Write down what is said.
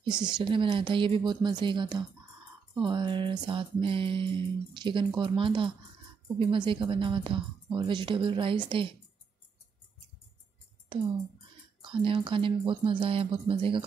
ये सिस्टर ने बनाया था, ये भी बहुत मज़े का था। और साथ में चिकन कौरमा था, वो भी मज़े का बना हुआ था। और वेजिटेबल राइस थे। तो खाने खाने में बहुत मज़ा आया, बहुत मज़े का।